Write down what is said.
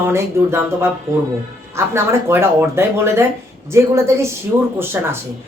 অনেক দুর্দান্তভাবে পড়বো। আপনি আমার কয়টা অধ্যায় বলে দেন যেগুলো থেকে শিওর কোশ্চেন আসে।